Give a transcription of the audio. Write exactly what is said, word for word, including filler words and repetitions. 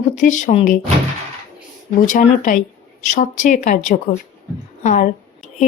অনুভূতির সঙ্গে বোঝানোটাই সবচেয়ে কার্যকর। আর।